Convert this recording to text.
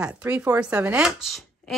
At 3/4 of an inch.